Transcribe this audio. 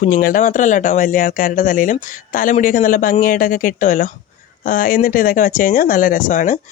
കുഞ്ഞുങ്ങളുടെ മാത്രമല്ല കേട്ടോ, വലിയ ആൾക്കാരുടെ തലയിലും തലമുടിയൊക്കെ നല്ല ഭംഗിയായിട്ടൊക്കെ കെട്ടുമല്ലോ. എന്നിട്ട് ഇതൊക്കെ വെച്ച് കഴിഞ്ഞാൽ നല്ല രസമാണ്.